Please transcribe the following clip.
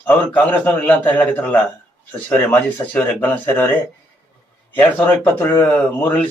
ಅವ್ರು ಕಾಂಗ್ರೆಸ್ನವ್ರು ಇಲ್ಲ ಅಂತ ಹೇಳಕತ್ತಾರಲ್ಲ ಸಚಿವರೇ, ಮಾಜಿ ಸಚಿವರೇ ಇಕ್ಬಾಲ್ ಅನ್ಸಾರಿ ಅವರೇ, 2023ರಲ್ಲಿ.